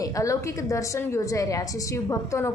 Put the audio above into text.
અલૌકિક દર્શન યોજાઈ રહ્યા છે. શિવ ભક્તોનો.